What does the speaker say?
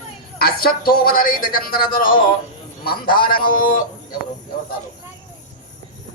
అశ్వత్థోపదరీత చంద్రధరో మందారమో. ఎవరు ఎవరు తాలూకా?